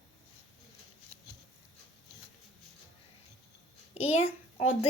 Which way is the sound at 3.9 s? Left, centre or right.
Left.